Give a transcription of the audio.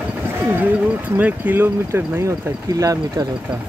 Root में kilometre नहीं होता, किलोमीटर होता है।